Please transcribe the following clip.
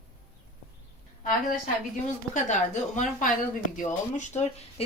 Arkadaşlar, videomuz bu kadardı. Umarım faydalı bir video olmuştur.